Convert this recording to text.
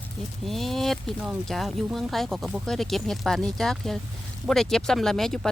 เก็บเห็ดพี่น้องจ้าอยู่เมืองไทยก็บ่เคยได้เก็บเห็ดป่านนี้จักเทื่อบ่ได้เก็บซ้ำละแม่อยู่ประ